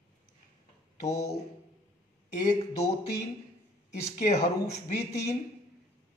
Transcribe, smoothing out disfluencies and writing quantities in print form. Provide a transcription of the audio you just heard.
तो 1 2 3, इसके हरूफ भी 3।